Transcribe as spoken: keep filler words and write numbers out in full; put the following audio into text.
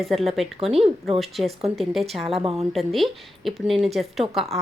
పెట్టుకొని రోస్ట్ చేసుకొని తింటే చాలా బాగుంటుంది. ఇప్పుడు నేను జస్ట్ ఒక.